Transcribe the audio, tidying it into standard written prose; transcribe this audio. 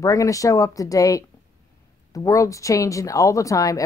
Bringing the show up to date. The world's changing all the time.